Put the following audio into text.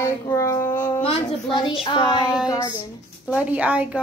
Egg rolls. Mine's a bloody eye garden. Bloody eye garden.